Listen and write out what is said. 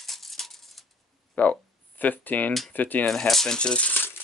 About 15 and a half inches.